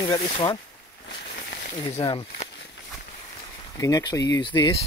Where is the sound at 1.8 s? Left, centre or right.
Left.